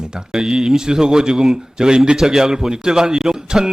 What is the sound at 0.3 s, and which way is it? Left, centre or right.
A man's voice, centre.